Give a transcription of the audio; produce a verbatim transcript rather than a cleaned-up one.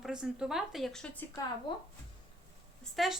Презентувати, якщо цікаво, стежте.